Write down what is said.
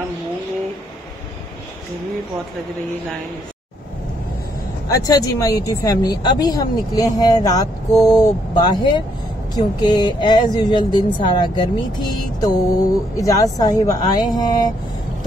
होंगे, गर्मी बहुत लग रही है गाइस। अच्छा जी my YouTube family, अभी हम निकले हैं रात को बाहर क्योंकि एज यूजुअल दिन सारा गर्मी थी। तो इजाज साहिब आए हैं।